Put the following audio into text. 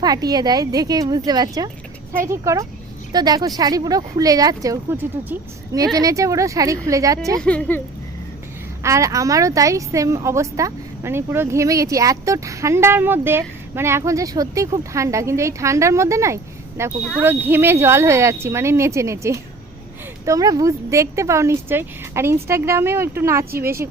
ফাটিয়ে দেয়, দেখে বুঝতে পারছো। শাড়ি ঠিক করো। তো দেখো শাড়ি পুরো খুলে যাচ্ছে, ওর কুচি টুচি নেচে নেচে পুরো শাড়ি খুলে যাচ্ছে। আর আমারও তাই সেম অবস্থা, মানে পুরো ঘেমে গেছি এত ঠান্ডার মধ্যে। মানে এখন যে সত্যিই খুব ঠান্ডা, কিন্তু এই ঠান্ডার মধ্যে নাই দেখো পুরো ঘেমে জল হয়ে যাচ্ছি, মানে নেচে নেচে। তোমরা দেখতে পাও নিশ্চয়ই। আর ইনস্টাগ্রামেও একটু নাচি বেশি।